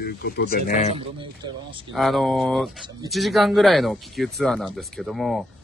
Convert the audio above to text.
いうことでね、1時間ぐらいの気球ツアーなんですけども、